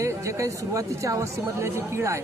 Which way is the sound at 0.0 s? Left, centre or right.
Right.